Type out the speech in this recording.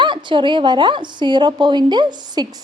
ചെറിയ വര 0.6.